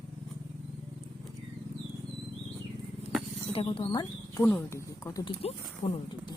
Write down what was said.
এটা কত আমার 15 ডিগ্রি। কত ডিগ্রি? 15 ডিগ্রি।